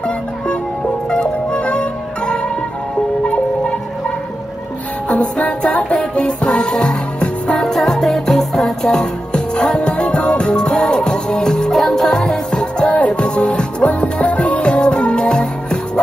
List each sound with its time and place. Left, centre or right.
1.1 s music: left
5.0 s music: left
12.9 s music: left